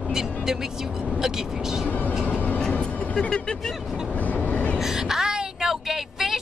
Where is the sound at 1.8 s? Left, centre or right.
Left.